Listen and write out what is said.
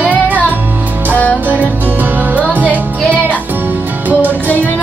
Agarrar tu mano donde quiera, porque yo.